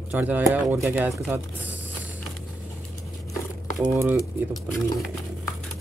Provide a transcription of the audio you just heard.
Charger आएगा और क्या क्या है इसके साथ, और ये तो पन्नी है।